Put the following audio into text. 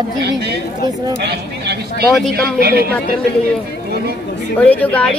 सब्जी भी इसमें बहुत ही कम मात्रा मिल रही है। और ये जो गाड़ी।